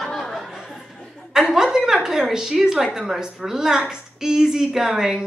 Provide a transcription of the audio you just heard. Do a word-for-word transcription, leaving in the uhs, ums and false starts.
And one thing about Claire is she is like the most relaxed, easygoing,